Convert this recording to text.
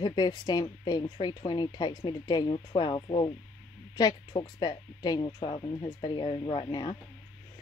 Her birth stamp being 320 takes me to Daniel 12. Well, Jacob talks about Daniel 12 in his video right now.